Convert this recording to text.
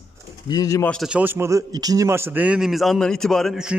Birinci marşta çalışmadı. İkinci marşta denediğimiz andan itibaren üçüncü